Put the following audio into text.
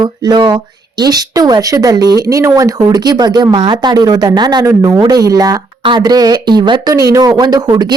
Low, ಇಷ್ಟು ವರ್ಷದಲ್ಲಿ ನೀನು ಒಂದು ಹುಡುಗಿ ಬಗ್ಗೆ ಮಾತಾಡಿರೋದನ್ನ ನಾನು ನೋಡೇ ಇಲ್ಲ. ಆದ್ರೆ ಇವತ್ತು ನೀನು ಒಂದು ಹುಡುಗಿ.